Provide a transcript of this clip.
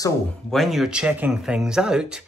So when you're checking things out,